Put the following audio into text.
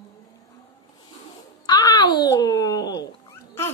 Au!